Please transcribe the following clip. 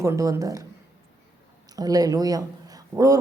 கொண்டு வந்தார். அல்லேலூயா. அவ்வளோ ஒரு